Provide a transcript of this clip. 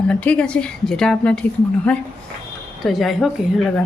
ঠিক আছে, যেটা আপনার ঠিক মনে হয়। তো যাই হোক, এই হলো।